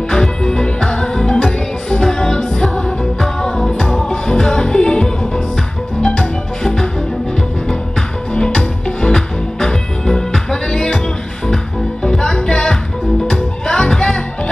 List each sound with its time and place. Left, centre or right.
0.1 s music: centre
8.5 s music: centre